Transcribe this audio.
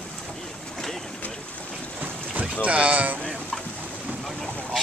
He is digging, buddy. Take your time.